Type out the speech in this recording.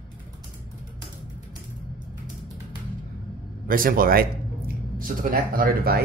Very simple, right? So to connect another device,